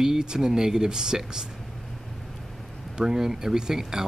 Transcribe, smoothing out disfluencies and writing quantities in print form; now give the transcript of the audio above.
B to the negative sixth. Bringing everything out.